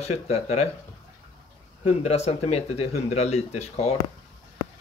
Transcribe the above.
Köttätare. 100 cm till 100 liters kar.